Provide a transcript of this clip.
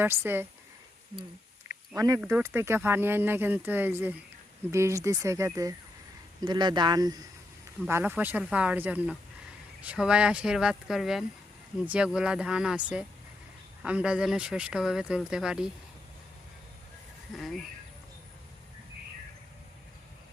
আসছে অনেক দূর থেকে পানি আইনা কিন্তু এই যে বিষ দিছে খেতে দিলে ধান ভালো ফসল পাওয়ার জন্য। সবাই আশীর্বাদ করবেন যেগুলা ধান আছে আমরা যেন সুষ্ঠুভাবে তুলতে পারি। হ্যাঁ।